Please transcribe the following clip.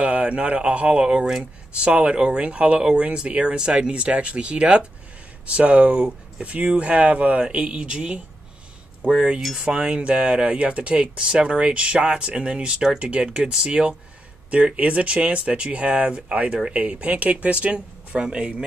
Not a hollow O-ring, solid O-ring. Hollow O-rings, the air inside needs to actually heat up. So if you have a AEG where you find that you have to take 7 or 8 shots and then you start to get good seal, there is a chance that you have either a pancake piston from a